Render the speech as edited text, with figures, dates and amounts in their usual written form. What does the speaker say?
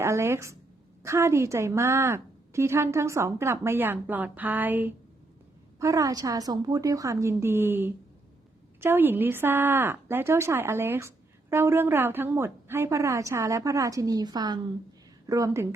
อเล็กซ์ ข้าดีใจมากที่ท่านทั้งสองกลับมาอย่างปลอดภัย พระราชาทรงพูดด้วยความยินดี เจ้าหญิงลิซ่าและเจ้าชายอเล็กซ์เล่าเรื่องราวทั้งหมดให้พระราชาและพระราชินีฟัง รวมถึง